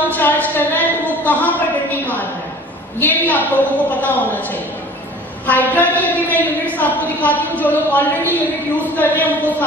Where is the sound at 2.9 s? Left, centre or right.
Left.